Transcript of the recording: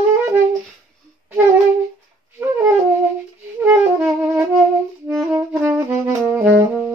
(no speech)